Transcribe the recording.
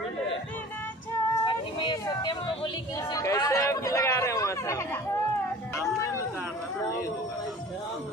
छठी मैया सत्यम को बोली कि उसे कैसे आप लगा रहे हो वहाँ से? सामने में।